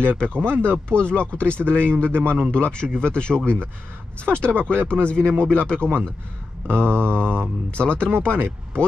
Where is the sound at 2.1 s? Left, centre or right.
Right.